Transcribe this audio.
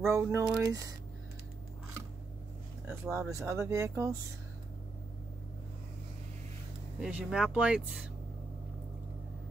Road noise as loud as other vehicles. There's your map lights.